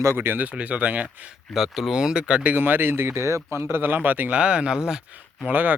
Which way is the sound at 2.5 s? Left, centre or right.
Right.